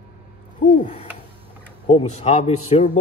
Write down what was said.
Whew. Homes Hobby Servo.